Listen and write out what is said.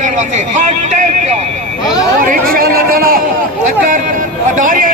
واسطے ہر ٹائم تیار۔ اور انشاءاللہ تعالیٰ اگر ادارے۔